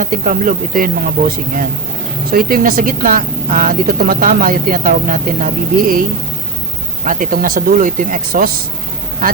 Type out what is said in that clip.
Ating camlobe, ito yun mga bossing yan. So ito yung nasa gitna, dito tumatama yung tinatawag natin na BBA. At itong nasa dulo, ito yung exhaust. At